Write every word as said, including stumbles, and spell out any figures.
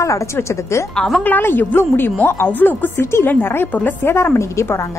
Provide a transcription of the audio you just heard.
அடைச்சு வச்சதுக்கு அவங்களால எவ்வளவு முடியுமோ அவ்வளவுக்கு சிட்டில நிறைய பொருளை சேதாரம் பண்ணிக்கிட்டே போறாங்க.